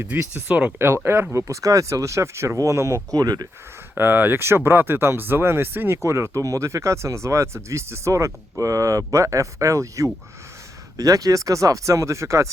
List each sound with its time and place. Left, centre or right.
0.0 s speech: centre
1.0 s speech: right
3.9 s speech: right